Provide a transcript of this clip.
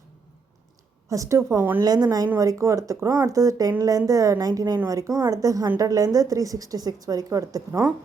First 1லேருந்து 9 வரைக்கும் எடுத்துக்கிறோம். அடுத்தது 10லேருந்து 99 வரைக்கும், அடுத்து 100லேருந்து 366 வரைக்கும் எடுத்துக்கிறோம்.